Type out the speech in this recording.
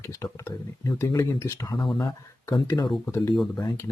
ಇಷ್ಟಪಡ್ತಾ ಇದ್ದೀನಿ. ನೀವು ತಿಂಗಳಿಗೆ ಇಂತಿಷ್ಟು ಹಣವನ್ನು ಕಂತಿನ ರೂಪದಲ್ಲಿ ಒಂದು ಬ್ಯಾಂಕಿನ.